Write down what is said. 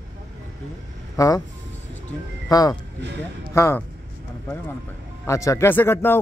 हाँ। हाँ। ठीक है। हाँ। 1515। अच्छा, कैसे घटना हो?